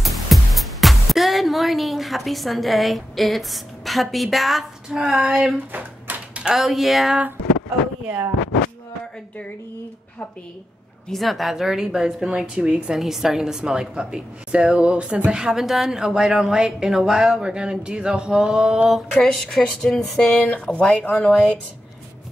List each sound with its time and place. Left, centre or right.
0.0 s speech: centre
5.7 s typewriter: right
6.4 s speech: centre
11.1 s a woman's voice: centre
20.6 s speech: left